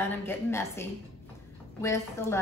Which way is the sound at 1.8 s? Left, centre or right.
Centre.